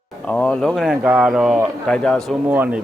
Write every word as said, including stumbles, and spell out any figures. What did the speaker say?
အော်လောကဓံကားကတော့ဒိုက်တာစိုးမိုးကနေ။